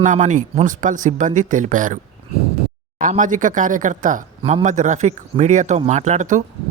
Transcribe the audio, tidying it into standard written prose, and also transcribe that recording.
Municipal సిబ్బంది తెలిపారు. సామాజిక కార్యకర్త మహమ్మద్ రఫీక్ మీడియాతో మాట్లాడుతూ.